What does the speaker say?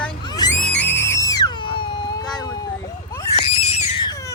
काय होतंय?